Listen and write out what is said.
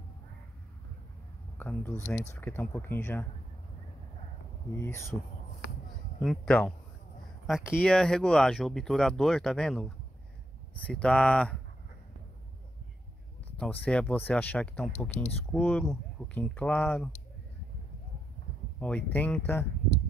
Vou colocar no 200 porque tá um pouquinho já. Isso. Então, aqui é a regulagem, o obturador, tá vendo? Se tá... Então, se você achar que tá um pouquinho escuro, um pouquinho claro. 80.